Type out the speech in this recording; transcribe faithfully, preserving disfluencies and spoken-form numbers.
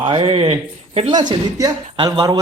આય કેટલા છે દિત્યા? હાલ બાર.